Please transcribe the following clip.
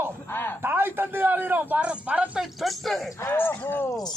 தாய் தந்தையாரிடம் வரத்தை பெற்று.